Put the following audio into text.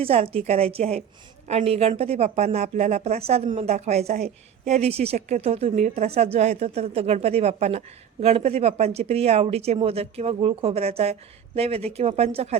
आरती करायची आहे आणि गणपती बाप्पांना आपल्याला प्रसाद दाखवायचा आहे. या दिवशी शक्यतो तुम्ही प्रसाद जो आहे तो तर तो गणपती बाप्पांना, गणपती बाप्पांचे प्रिय आवडीचे मोदक किंवा गुळ खोबऱ्याचा नैवेद्य किंवा पंचखाद्य.